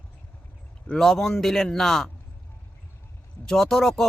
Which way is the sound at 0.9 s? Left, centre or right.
Centre.